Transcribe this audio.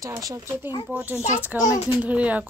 সবচেয়ে ইম্পর্টেন্ট, আজকে অনেকদিন ধরে।